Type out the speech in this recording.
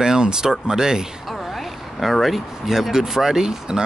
Down and start my day. All right. Alrighty. You have a good Friday, and I